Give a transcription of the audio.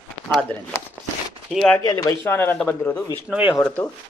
ಆದ್ದರಿಂದ ಹೀಗಾಗಿ ಅಲ್ಲಿ ವೈಶ್ವಾನರ ಅಂತ ಬಂದಿರೋದು ವಿಷ್ಣುವೇ ಹೊರತು.